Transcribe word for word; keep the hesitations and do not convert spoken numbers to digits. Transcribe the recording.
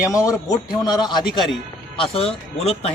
नियमावर boat ठेवणारा अधिकारी असं बोलत नाही.